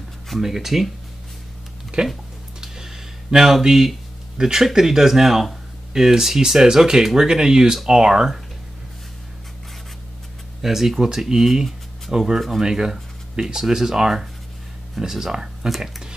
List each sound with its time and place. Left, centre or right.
0.4 s speech: centre
1.9 s speech: right
2.6 s a sound: centre
4.4 s speech: centre
10.6 s speech: centre